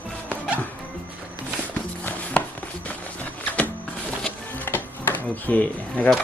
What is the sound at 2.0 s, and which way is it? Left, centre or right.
Chopping, left.